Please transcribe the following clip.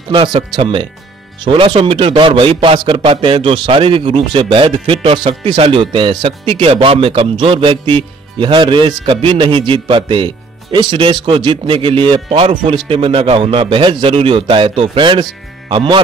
कितना सक्षम है। 1600 मीटर दौड़ वही पास कर पाते हैं जो शारीरिक रूप से बेहद फिट और शक्तिशाली होते हैं। शक्ति के अभाव में कमजोर व्यक्ति यह रेस कभी नहीं जीत पाते। इस रेस को जीतने के लिए पावरफुल स्टेमिना का होना बेहद जरूरी होता है। तो फ्रेंड्स, हमारा।